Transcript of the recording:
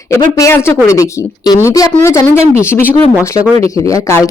এবার পেঁয়াজটা করে দেখি। এমনিতেই আপনারা জানেন যে আমি বেশি বেশি করে মশলা করে রেখে দিই, আর কালকে।